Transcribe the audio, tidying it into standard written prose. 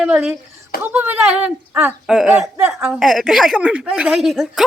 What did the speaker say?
มาลีเขาพูดไม่ได้เลยอ่ะ เออเออ เอา เออก็ใช่ก็มัน ไม่ได้ ก็